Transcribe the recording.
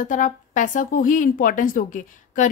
ज़्यादातर आप पैसा को ही इम्पोर्टेंस दोगे।